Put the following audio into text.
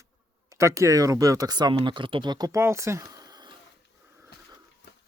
Таке я робив так само на картоплекопалці.